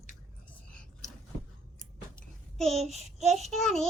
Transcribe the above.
Taste కానీ.